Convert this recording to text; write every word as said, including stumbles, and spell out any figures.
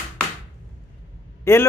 Hello.